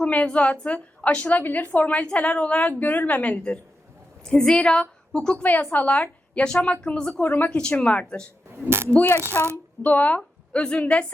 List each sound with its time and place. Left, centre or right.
0.0 s a woman's voice: left
5.4 s a woman's voice: left; by 7.1 s centre
7.2 s speech: left
7.5 s a woman's voice: centre
8.5 s speech: right
8.9 s a woman's voice: left
9.4 s a woman's voice: left
9.8 s a woman's voice: left
10.2 s a woman's voice: centre